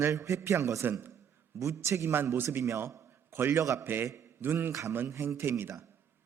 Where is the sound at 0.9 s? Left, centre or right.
Right.